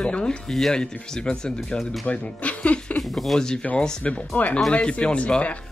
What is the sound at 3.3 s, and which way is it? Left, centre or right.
Speech, centre.